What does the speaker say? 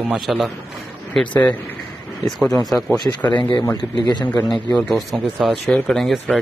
माशाल्लाह फिर से इसको जो सा कोशिश करेंगे मल्टीप्लिकेशन करने की और दोस्तों के साथ शेयर करेंगे इस।